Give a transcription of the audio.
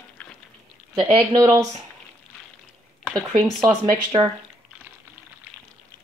The egg noodles, the cream sauce mixture.